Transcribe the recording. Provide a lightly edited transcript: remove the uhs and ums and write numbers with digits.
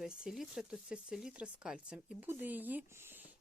Селітра, то це селітра з кальцієм. І буде її.